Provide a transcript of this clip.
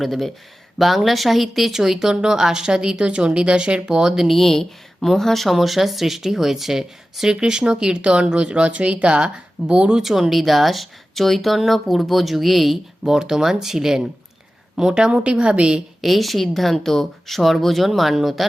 দেবে। বাংলা সাহিত্যে চৈতন্য আস্বাদিত চণ্ডীদাসের পদ নিয়ে মহা সমস্যার সৃষ্টি হয়েছে। শ্রীকৃষ্ণ কীর্তন রচয়িতা বড়ু চণ্ডীদাস চৈতন্য পূর্ব যুগেই বর্তমান ছিলেন। মোটামুটিভাবে এই সিদ্ধান্ত সর্বজন মান্যতা।